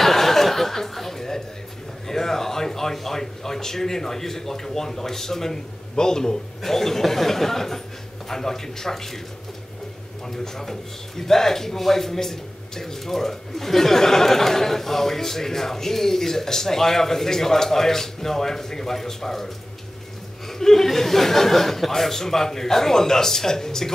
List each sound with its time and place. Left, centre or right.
0.0 s chuckle: centre
2.0 s a sound: centre
5.9 s a man's voice: left
6.6 s a man's voice: centre
10.2 s a man's voice: centre